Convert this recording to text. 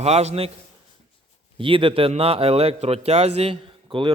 Багажник. Їдете на електротязі, коли